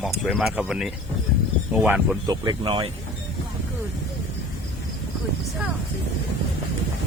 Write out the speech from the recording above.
หมอกสวยมากครับวันนี้ เมื่อวานฝนตกเล็กน้อย Good. Good.